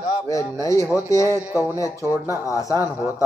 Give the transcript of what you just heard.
वे नई होती है तो उन्हें छोड़ना आसान होता।